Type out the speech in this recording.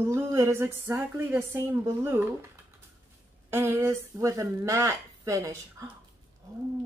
Blue, it is exactly the same blue, and it is with a matte finish. Oh.